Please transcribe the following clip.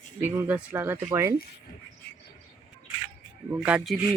বেগুন গাছ লাগাতে পারেন। এবং গাছ যদি